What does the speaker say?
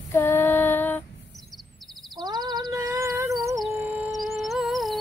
قمر.